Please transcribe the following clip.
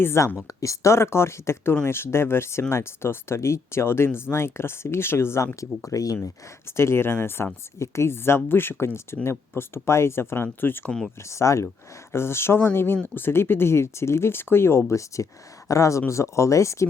Замок – історико-архітектурний шедевр 17 століття, один з найкрасивіших замків України в стилі Ренесанс, який за вишуканістю не поступається французькому Версалю. Розташований він у селі Підгірці Львівської області разом з Олеським.